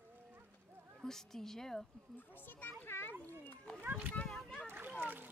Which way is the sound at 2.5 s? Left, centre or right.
Left.